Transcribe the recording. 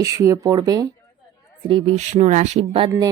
শুয়ে পড়বে, শ্রী বিষ্ণুর আশীর্বাদ।